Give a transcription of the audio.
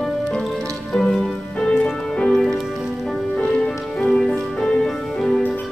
(no speech)